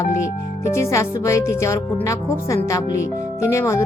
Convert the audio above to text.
लागली. तिची सासूबाई तिच्यावर पुन्हा खूप संतापली. तिने.